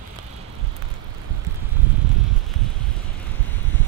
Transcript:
(no speech)